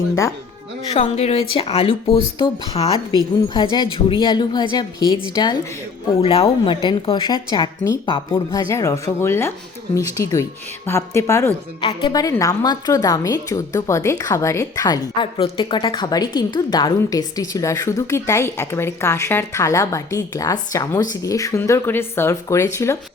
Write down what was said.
সঙ্গে রয়েছে আলু পোস্ত, ভাত, বেগুন ভাজা, ঝুরি আলু ভাজা, ভেজ ডাল, পোলাও, মাটন কষা, চাটনি, পাঁপড় ভাজা, রসগোল্লা, মিষ্টি দই। ভাবতে পারো, একেবারে নামমাত্র দামে 14 পদে খাবারের থালি। আর প্রত্যেক কটা খাবারই কিন্তু দারুণ টেস্টি ছিল। আর শুধু কি তাই, একেবারে কাঁসার থালা, বাটি, গ্লাস, চামচ দিয়ে সুন্দর করে সার্ভ করেছিল।